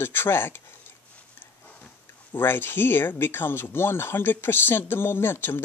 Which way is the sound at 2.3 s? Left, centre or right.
Left.